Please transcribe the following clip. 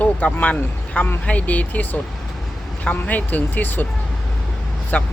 สู้กับมัน ทำให้ดีที่สุด ทำให้ถึงที่สุด สัก